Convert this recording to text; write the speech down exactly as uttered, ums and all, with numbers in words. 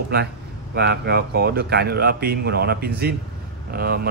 Này và có được cái nữa là pin của nó là pin zin. Uh, mà.